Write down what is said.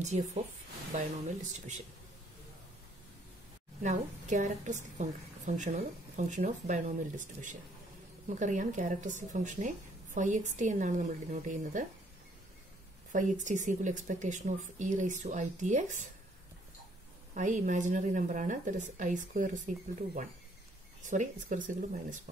MGF of binomial distribution. Now characteristic function of binomial distribution. നമുക്കറിയാം, characteristic ഫംഗ്ഷനെ phi X T എന്നാണ് നമ്മൾ denote ചെയ്യുന്നത്. Phi x t is equal expectation of e raise to I t x. I imaginary നമ്പറാണ്. That is, I square is equal to 1, sorry, I square is equal to minus 1.